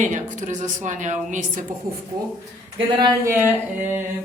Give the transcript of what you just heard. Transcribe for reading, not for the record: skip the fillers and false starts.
Który zasłaniał miejsce pochówku. Generalnie.